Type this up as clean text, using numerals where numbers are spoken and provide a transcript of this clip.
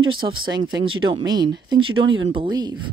Yourself saying things you don't mean, things you don't even believe.